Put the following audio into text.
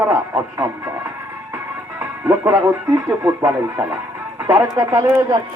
করা অসম্ভব। লক্ষ্য রাখো, তিনটে ফুটবলের খেলা। তারেকটা চালিয়ে যাচ্ছে।